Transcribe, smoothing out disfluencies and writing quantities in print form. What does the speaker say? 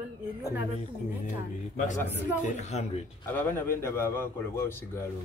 Eriyo n'ab'e 15. 100. Abo abaana be ndaba abakola obwa house girl.